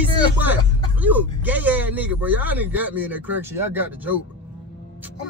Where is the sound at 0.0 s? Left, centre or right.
Centre.